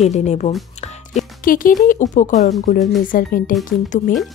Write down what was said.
বেলে নেব। কেকের এই উপকরণগুলোর মেজারমেন্টটাই কিন্তু মেন।